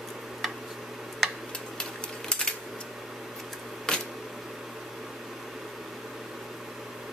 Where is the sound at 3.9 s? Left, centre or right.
Centre.